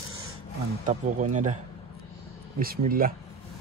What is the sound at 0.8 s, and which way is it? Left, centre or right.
Speech, centre.